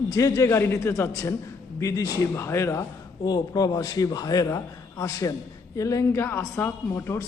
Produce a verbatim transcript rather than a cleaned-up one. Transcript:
যে যে গাড়ি নিতে চাচ্ছেন, বিদেশি ভাইয়েরা ও প্রবাসী ভাইয়েরা, আসেন এলেঙ্গা আসাদ মোটরস।